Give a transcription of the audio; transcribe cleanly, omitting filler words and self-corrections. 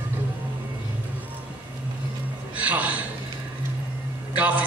हाँ, काफी।